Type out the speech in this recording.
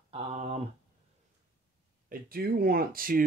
I do want to